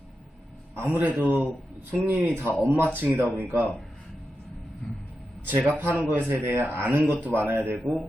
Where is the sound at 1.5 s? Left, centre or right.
Centre.